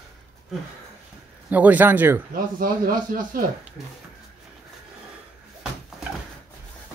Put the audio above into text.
残り30。ラスト30、ラッシュラッシュ。